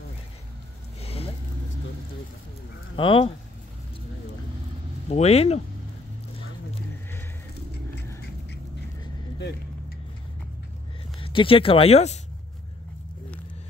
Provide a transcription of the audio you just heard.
Oh. Bueno. ¿Qué quiere, caballos?